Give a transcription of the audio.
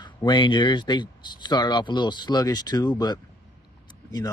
Rangers, they started off a little sluggish too, but, you know,